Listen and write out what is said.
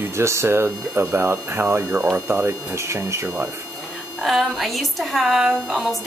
You just said about how your orthotic has changed your life. I used to have almost